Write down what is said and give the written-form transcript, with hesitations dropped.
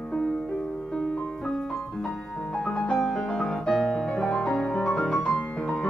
(no speech)